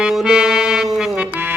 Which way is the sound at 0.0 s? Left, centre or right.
Centre.